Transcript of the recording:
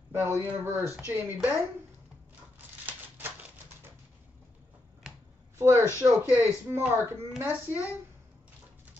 Metal Universe, Jamie Benn. Flair Showcase, Mark Messier.